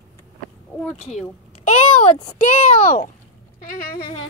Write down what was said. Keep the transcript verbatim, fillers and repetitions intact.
Or two. Ew, it's stale!